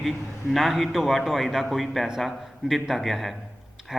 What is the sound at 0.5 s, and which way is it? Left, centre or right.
A man's voice, centre.